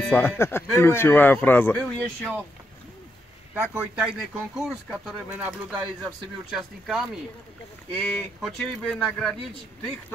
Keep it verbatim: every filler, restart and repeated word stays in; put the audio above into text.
Ключевая фраза. Был еще такой тайный конкурс, который мы наблюдали за всеми участниками. И хотели бы наградить тех, кто